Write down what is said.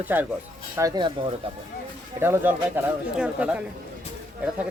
4 গজ, 3.5 হাত বহরের কাপড়। এটা হলো জলপাই কালার, অনেক সুন্দর কালার। এটা থাকে।